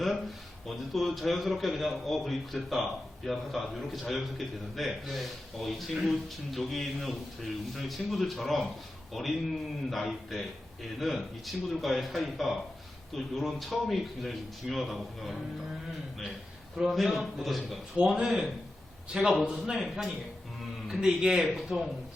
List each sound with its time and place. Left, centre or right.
0.9 s a man's voice: centre
16.7 s a man's voice: centre